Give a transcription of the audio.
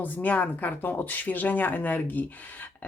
Zmian, kartą odświeżenia energii.